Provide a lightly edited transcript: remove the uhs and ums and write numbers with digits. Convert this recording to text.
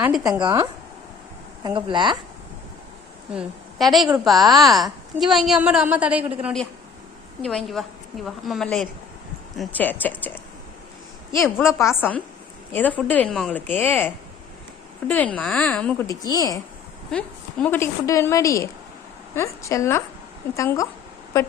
Aunty தங்கம், தங்கப்பிள்ள. தடையை கொடுப்பா. இங்கே வா, இங்கே அம்மாடா, அம்மா தடையை கொடுக்கணும். முடியா, இங்கே வா, இங்கே வா, இங்கே வா. அம்மா மல்ல இரு. சரி சரி சரி. ஏன் இவ்வளோ பாசம்? ஏதோ ஃபுட்டு வேணுமா உங்களுக்கு? ஃபுட்டு வேணுமா அம்முக்குட்டிக்கு? அம்முக்குட்டிக்கு ஃபுட்டு வேணுமாடி? ஆ செல்லம், தங்கம்.